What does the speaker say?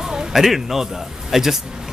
I didn't know that. I just